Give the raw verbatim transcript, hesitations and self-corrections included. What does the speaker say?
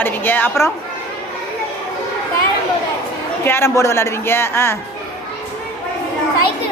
விளையாடுவீங்க. அப்புறம் carrom board விளையாடுவீங்க. ஆ. Cycle.